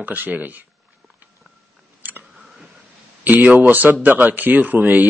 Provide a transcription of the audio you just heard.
Ka sheegay iyo wasadaqa kii rumeeyey.